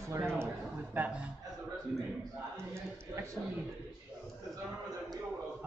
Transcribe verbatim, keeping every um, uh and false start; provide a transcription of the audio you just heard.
Flurry with Batman. Actually.